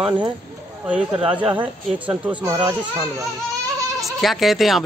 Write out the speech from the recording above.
है और एक राजा है, एक संतोष महाराज है छांद वाले। क्या कहते हैं आप?